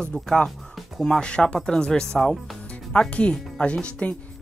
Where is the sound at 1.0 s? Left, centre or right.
Centre.